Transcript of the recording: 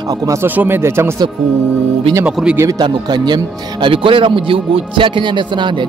Ku ma social media cyangwa se ku binyamakuru bigiye bitandukanye bikorera mu gihugu cya Kenya ndetse n'ahandi.